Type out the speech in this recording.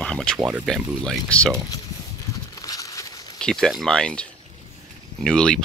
How much water bamboo likes, so keep that in mind. Newly